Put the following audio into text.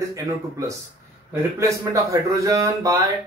NO2 plus. Replacement of hydrogen by.